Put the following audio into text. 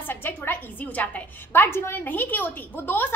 Subject थोड़ा easy हो जाता है। बट जिन्होंने नहीं की होती वो 2 साल।